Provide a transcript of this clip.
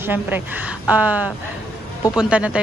Syempre, pupunta na tayo.